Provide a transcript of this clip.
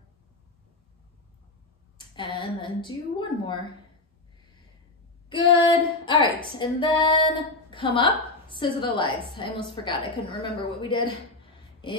And then do one more. Good. All right, and then come up, scissor the legs. I almost forgot, I couldn't remember what we did.